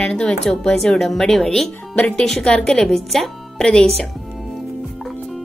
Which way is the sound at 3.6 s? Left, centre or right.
Centre.